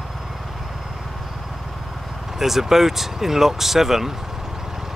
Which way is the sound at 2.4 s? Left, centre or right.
Centre.